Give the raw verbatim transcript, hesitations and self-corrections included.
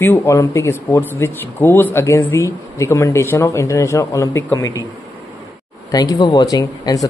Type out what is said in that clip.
Few Olympic sports which goes against the recommendation of International Olympic Committee. Thank you for watching and subscribe.